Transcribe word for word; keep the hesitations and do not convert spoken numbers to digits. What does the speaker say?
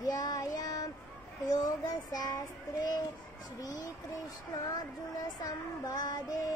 विद्यायां योगशास्त्रे श्रीकृष्णार्जुनसंवादे।